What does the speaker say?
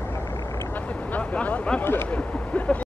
マスク。